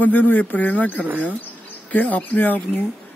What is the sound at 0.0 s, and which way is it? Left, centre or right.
Speech, left.